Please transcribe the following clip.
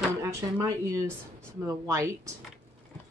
Actually, I might use some of the white.